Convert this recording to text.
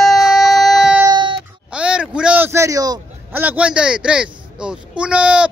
A ver, jurado serio, a la cuenta de 3, 2, 1.